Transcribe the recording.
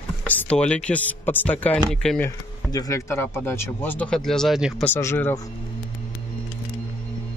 Столики с подстаканниками, дефлектора подачи воздуха для задних пассажиров.